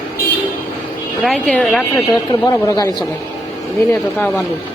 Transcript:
রাত্রে তো একটু বড় বড় গাড়ি চলে, দিনে তো তাও ভালো।